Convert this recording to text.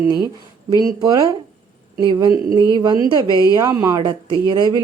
விண்பொற நீவந்த வேயா மாடத்து. இரவில்.